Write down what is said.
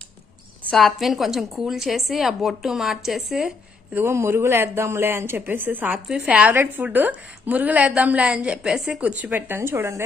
సాత్విని కొంచెం కూల్ చేసి ఆ బొట్టు మార్చేసి ఇదిగో మురుగులు వేద్దాంలే అని చెప్పేసి, సాత్వి ఫేవరెట్ ఫుడ్ మురుగులు వేద్దాంలే అని చెప్పేసి కూర్చోపెట్టాను. చూడండి.